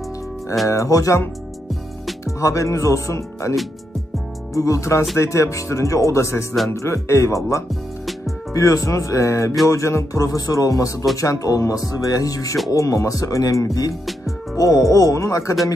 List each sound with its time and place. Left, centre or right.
0.7 s speech: left
2.2 s speech: left
4.6 s speech: left